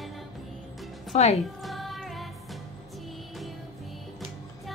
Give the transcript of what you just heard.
5.